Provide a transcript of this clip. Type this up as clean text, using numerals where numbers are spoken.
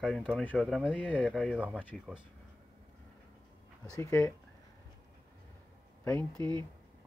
Acá hay un tornillo de otra medida y acá hay dos más chicos. Así que 20.